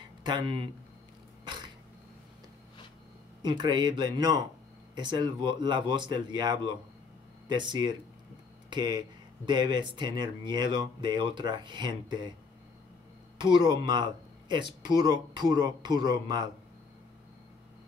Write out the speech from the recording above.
Tan increíble. No, es la voz del diablo decir que debes tener miedo de otra gente. Puro mal, es puro, puro, puro mal.